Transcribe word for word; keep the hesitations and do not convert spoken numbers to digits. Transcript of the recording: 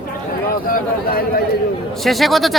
শেষে কত?